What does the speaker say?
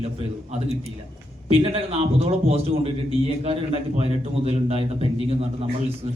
Fill up ചെയ്തു, അത് കിട്ടിയില്ല. പിന്നെ ഉണ്ടായിരുന്ന 40ഓളം പോസ്റ്റ് കൊണ്ടിട്ട് DAക്കാർ 2018 മുതൽ ഉണ്ടായിരുന്ന പെൻഡിങ് എന്ന് പറഞ്ഞിട്ട് നമ്മൾ ലിസ്റ്റ്.